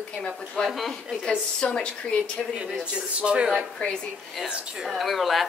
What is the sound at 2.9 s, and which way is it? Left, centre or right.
Speech, right.